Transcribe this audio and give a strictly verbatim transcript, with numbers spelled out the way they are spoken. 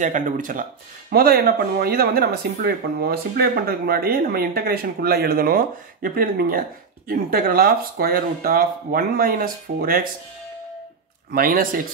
கண்டுபிடிச்சிடலாம். மொதல் என்ன பண்ணுவோம், இதை வந்து நம்ம சிம்பிளிஃபை பண்ணுவோம். சிம்பிளிஃபை பண்ணுறதுக்கு முன்னாடி நம்ம இன்டகிரேஷனுக்குள்ளே எழுதணும். எப்படி எழுதுவீங்க? Integral of square root of one minus four x minus x.